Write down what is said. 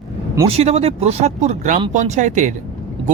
মুর্শিদাবাদের প্রসাদপুর গ্রাম পঞ্চায়েতের।